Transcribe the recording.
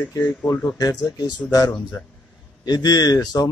केही कोल्टो फेर्छ, केही सुधार हुन्छ। यदि।